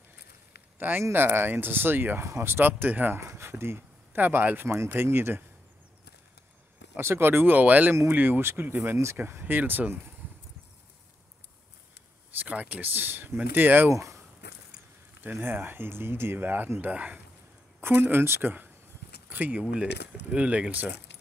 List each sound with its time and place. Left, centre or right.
0.7 s speech: right
3.2 s speech: right
4.6 s speech: right
7.0 s speech: right
8.4 s speech: right
8.8 s speech: right
12.4 s speech: right
13.8 s speech: right
15.2 s speech: right
19.7 s speech: centre